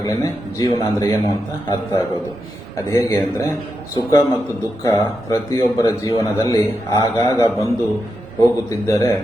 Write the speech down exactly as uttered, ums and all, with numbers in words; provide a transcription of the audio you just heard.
ಜೀವನ ಅಂದರೆ ಏನು ಅಂತ ಅರ್ಥ ಆಗೋದು. ಅದು ಹೇಗೆ ಅಂದರೆ, ಸುಖ ಮತ್ತು ದುಃಖ ಪ್ರತಿಯೊಬ್ಬರ ಜೀವನದಲ್ಲಿ ಆಗಾಗ ಬಂದು ಹೋಗುತ್ತಿದ್ದರೆ.